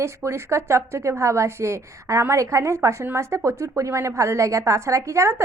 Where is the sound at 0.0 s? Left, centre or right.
Right.